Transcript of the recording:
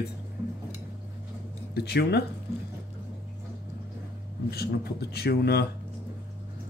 The tuna. I'm just going to put the tuna.